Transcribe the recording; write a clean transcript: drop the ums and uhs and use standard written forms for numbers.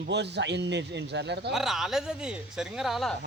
ఎన్నిసార్లు ఆడతావు? మరి రాలేదు, అది సరిగ్గా రాలా.